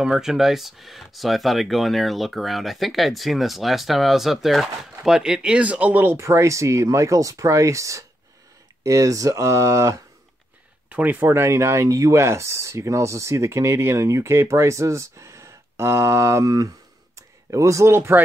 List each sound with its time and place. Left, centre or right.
0.0 s speech: centre; by 6.2 s right
6.2 s speech: right
10.9 s speech: right